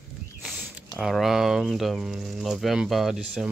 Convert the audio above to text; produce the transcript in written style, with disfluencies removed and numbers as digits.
Around November, December.